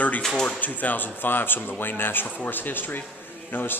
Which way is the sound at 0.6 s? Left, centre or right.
Left.